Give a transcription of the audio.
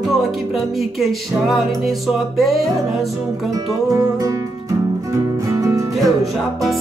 Tô aqui pra me queixar e nem sou apenas um cantor. Eu já passei.